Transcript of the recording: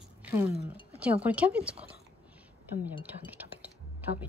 そうなの。違う、これキャベツかな。ダメダメ、ちゃんと食べて。食べ。